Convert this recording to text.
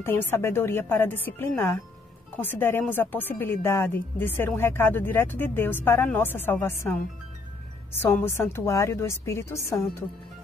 Tenho sabedoria para disciplinar. Consideremos a possibilidade de ser um recado direto de Deus para a nossa salvação. Somos santuário do Espírito Santo.